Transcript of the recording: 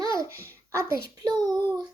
Adaś Plus.